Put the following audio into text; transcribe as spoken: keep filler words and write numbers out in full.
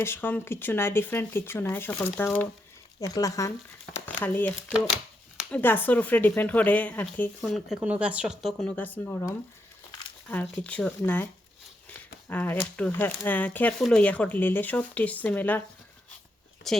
বেশ কম কিচ্ছু নাই, ডিফারেন্ট কিচ্ছু নাই, সকলটাও একলাখান, খালি একটু গাছের উপরে ডিপেন্ড করে আর কি, কোন কোনো গাছ শক্ত, কোনো গাছ নরম, আর কিছু নাই। আর একটু কেয়ারফুল হইয়া করলিলে সব সিমিলার।